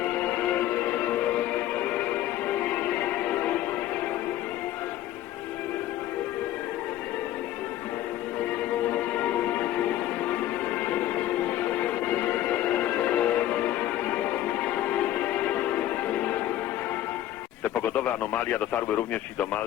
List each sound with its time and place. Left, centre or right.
0.3 s music: left
2.6 s music: left
8.9 s music: left
10.8 s music: left
17.6 s speech: left